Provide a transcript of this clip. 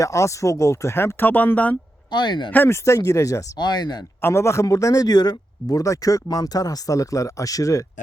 Asfogolt'u hem tabandan Aynen. hem üstten gireceğiz. Aynen. Ama bakın burada ne diyorum? Burada kök mantar hastalıkları aşırı.